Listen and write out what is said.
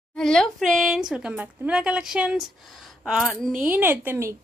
Hello friends, welcome back to Mila collections. నేనైతే మీకు